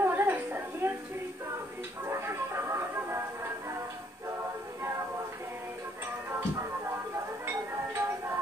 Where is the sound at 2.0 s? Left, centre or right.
Right.